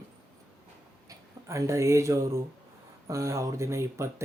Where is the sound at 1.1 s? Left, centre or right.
Right.